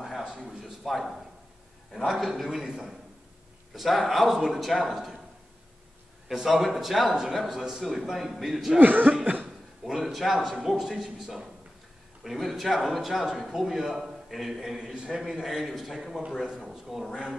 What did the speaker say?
House, he was just fighting me. And I couldn't do anything. Because I was the one that challenged him. And so I went to challenge him. That was a silly thing, me to challenge him. I went to challenge him. The Lord was teaching me something. When he went to challenge, I went to challenge him, he pulled me up, and he just had me in the air, and he was taking my breath, and I was going around.